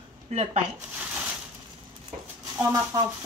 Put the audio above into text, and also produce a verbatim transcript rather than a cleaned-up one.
Le pain. On en prend.